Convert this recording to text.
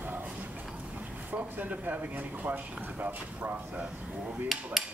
If folks end up having any questions about the process, we'll be able to